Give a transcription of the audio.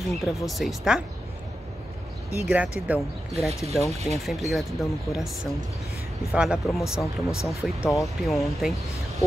Vim pra vocês, tá? E gratidão, gratidão, que tenha sempre gratidão no coração. E falar da promoção, a promoção foi top ontem.